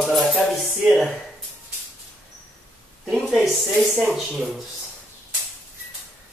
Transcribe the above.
Na cabeceira, 36 centímetros.